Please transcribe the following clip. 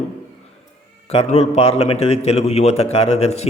Kurnool parliamentary Telugu యువత కార్యదర్శి.